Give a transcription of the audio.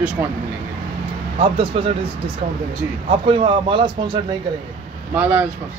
Discount मिलेंगे। आप 10% discount देंगे जी। आप कोई माला स्पॉन्सर्ड नहीं करेंगे? माला।